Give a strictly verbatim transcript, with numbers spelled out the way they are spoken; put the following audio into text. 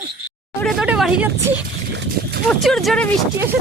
দৌড়ে দৌড়ে বাড়ি যাচ্ছি, প্রচুর জোরে বৃষ্টি এসেছে।